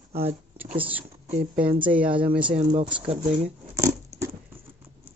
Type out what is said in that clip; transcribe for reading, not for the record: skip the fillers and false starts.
आज किस पेन से ही आज हम इसे अनबॉक्स कर देंगे।